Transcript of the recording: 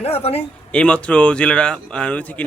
এইমাত্র জেলেরা নদী থেকে।